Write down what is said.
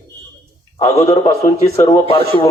अगोदरपासूनची सर्व पार्श्वभूमी.